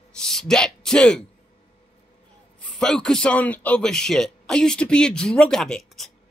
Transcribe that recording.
Step 2. Focus on other shit. I used to be a drug addict.